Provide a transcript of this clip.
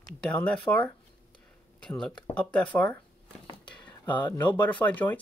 down that far, can look up that far. No butterfly joints.